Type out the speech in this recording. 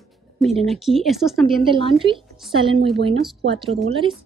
Miren aquí, estos también de laundry salen muy buenos, $4.